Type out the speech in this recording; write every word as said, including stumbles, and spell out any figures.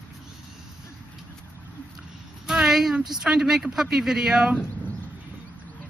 Hi, I'm just trying to make a puppy video.